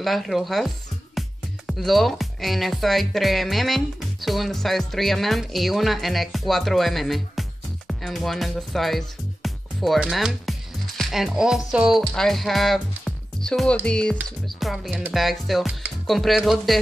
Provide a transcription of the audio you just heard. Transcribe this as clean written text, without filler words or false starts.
Las rojas. Dos en el size 3 mm, two in the size 3 mm y una en el 4 mm. And one in the size 4 mm. And also I have two of these, it's probably in the bag still. Compré dos de.